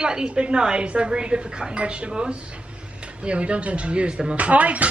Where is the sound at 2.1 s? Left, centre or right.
Centre.